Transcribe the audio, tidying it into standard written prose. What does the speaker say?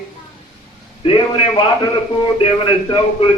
దేవుని మాటలకు, దేవుని సేవకులు.